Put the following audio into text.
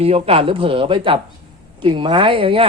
มีโอกาสหรือเผลอไปจับกิ่งไม้อย่างเงี้ย